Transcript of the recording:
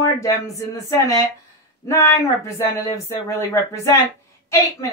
Dems in the Senate, 9 representatives that really represent, 8 minutes.